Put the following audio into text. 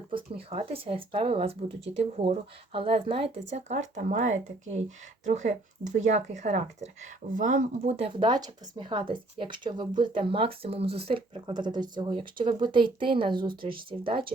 Посміхатися, і справи у вас будуть йти вгору. Але, знаєте, ця карта має такий трохи двоякий характер. Вам буде вдача посміхатись, якщо ви будете максимум зусиль прикладати до цього, якщо ви будете йти на зустріч цій вдачі.